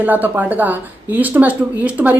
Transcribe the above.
జిల్లాతో పాటుగా ఈస్ట్ మరియు